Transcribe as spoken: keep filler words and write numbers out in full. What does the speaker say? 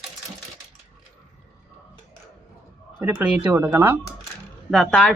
ഒരു പ്ലേറ്റ് കൊടുക്കണം. ഇതാ താഴ്.